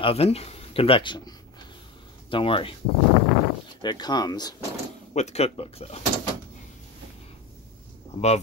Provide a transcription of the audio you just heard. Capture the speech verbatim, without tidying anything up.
Oven, convection. Don't worry. It comes with the cookbook though. Above.